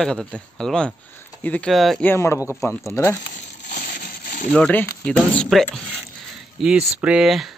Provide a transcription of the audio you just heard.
ಆಗತೈತೆ ಅಲ್ವಾ? ಇದಕ್ಕೆ ಏನು ಮಾಡ್ಬೇಕಪ್ಪ ಅಂತಂದ್ರೆ, ಇಲ್ಲಿ ನೋಡ್ರಿ, ಇದೊಂದು ಸ್ಪ್ರೇ. ಈ ಸ್ಪ್ರೇ.